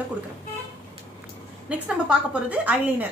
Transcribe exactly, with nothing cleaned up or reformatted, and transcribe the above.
கொடுக்குறேன். நெக்ஸ்ட் நம்ம பார்க்க போகிறது ஐலைனர்.